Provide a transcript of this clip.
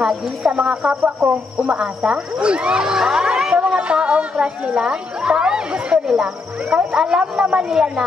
Sa mga kapwa ko umaasa? Sa mga taong crush nila, taong gusto nila, kahit alam naman nila na.